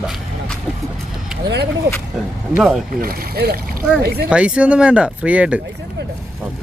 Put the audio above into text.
എന്താ? പൈസ ഒന്നും വേണ്ട, ഫ്രീ ആയിട്ട്.